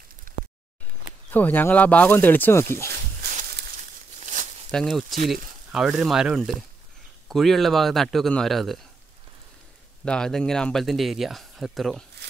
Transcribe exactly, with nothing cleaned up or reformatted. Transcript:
ഓ, ഞങ്ങൾ ആ ഭാഗം തെളിച്ച് നോക്കി. ഇതങ്ങനെ ഉച്ചിയിൽ അവിടെ ഒരു മരമുണ്ട്, കുഴിയുള്ള ഭാഗത്ത് നട്ടു വെക്കുന്ന മരം അത്. ഇതാ ഇതെങ്ങനെ അമ്പലത്തിന്റെ ഏരിയ എത്രയോ.